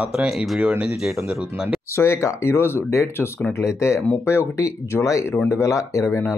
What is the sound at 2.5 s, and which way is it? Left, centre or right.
Speech, left.